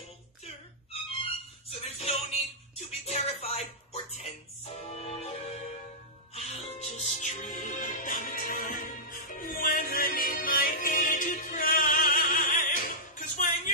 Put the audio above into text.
Older. So there's no need to be terrified or tense. I'll just dream about a time when I'm in my age prime. 'Cause when